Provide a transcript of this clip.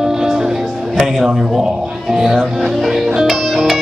Hang it on your wall, you know?